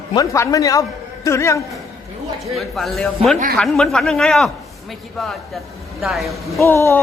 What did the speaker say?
เหมือนฝันไหมเนี่ยเอาตื่นหรือยัง เหมือนฝันเลยครับ เหมือนฝันเหมือนฝันยังไงเอา ไม่คิดว่าจะได้ครับ โอ้